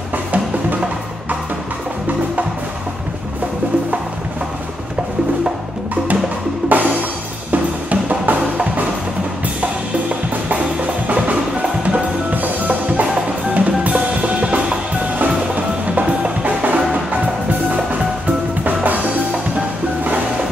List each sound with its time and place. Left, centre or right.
6.7 s music: right
7.5 s drum: right
11.1 s music: right
18.6 s drum kit: right